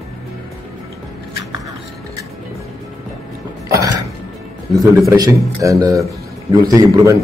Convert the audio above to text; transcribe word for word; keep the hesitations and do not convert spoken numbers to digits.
You feel refreshing and uh, you will see improvement.